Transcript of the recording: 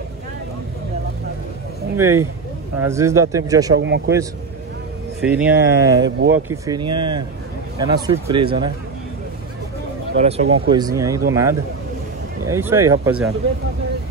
Vamos ver aí. Às vezes dá tempo de achar alguma coisa. Feirinha é boa aqui, feirinha é na surpresa, né? Parece alguma coisinha aí do nada. E é isso aí, rapaziada.